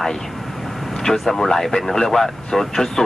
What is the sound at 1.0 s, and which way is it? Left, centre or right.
Speech, centre.